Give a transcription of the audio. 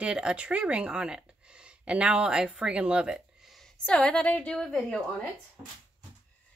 did a tree ring on it, and now I friggin' love it. So I thought I'd do a video on it.